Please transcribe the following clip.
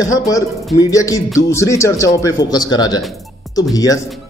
यहाँ पर मीडिया की दूसरी चर्चाओं पे फोकस करा जाए तो भैया।